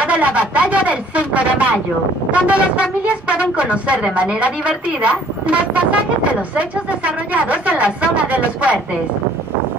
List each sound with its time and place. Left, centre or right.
0.0 s speech: centre
7.3 s speech: right